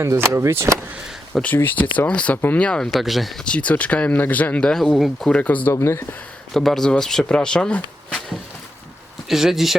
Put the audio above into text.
Zrobić. Oczywiście co? Zapomniałem, także ci, co czekają na grzędę u kurek ozdobnych, to bardzo was przepraszam, że dzisiaj